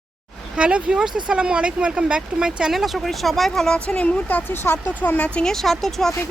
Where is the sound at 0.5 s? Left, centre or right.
Centre.